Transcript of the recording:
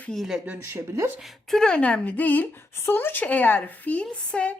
Fiile dönüşebilir. Türü önemli değil. Sonuç eğer fiilse